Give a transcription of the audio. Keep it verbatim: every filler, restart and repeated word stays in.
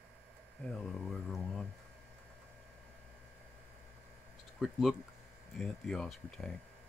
Hello everyone. Just a quick look at the Oscar tank.